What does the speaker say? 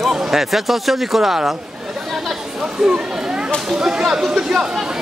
Eh, fais attention Nicolas là.